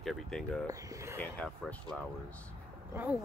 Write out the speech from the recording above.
Everything up. Can't have fresh flowers. Oh.